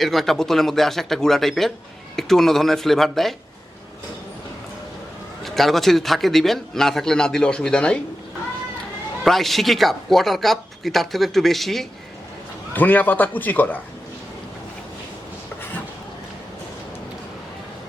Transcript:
এরকম একটা বোতলের মধ্যে আসে, একটা গুঁড়া টাইপের, একটু অন্য ধরনের ফ্লেভার দেয়। কারো কাছে যদি থাকে দিবেন, না থাকলে না দিলে অসুবিধা নাই। প্রায় সিকি cup, quarter cup কি তার থেকে একটু বেশি ধনিয়া পাতা কুচি করা।